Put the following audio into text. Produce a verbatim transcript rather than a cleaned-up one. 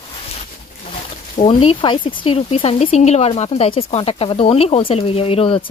Only five sixty rupees అండి. Single వాళ్ళు మాత్రం దయచేసి కాంటాక్ట్ అవ్వద్దు. Only wholesale video ఈ రోజు.